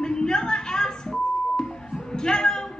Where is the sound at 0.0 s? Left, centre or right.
Left.